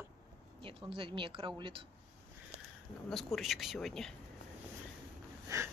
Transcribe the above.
Нет, вон сзади меня караулит. У нас курочка сегодня.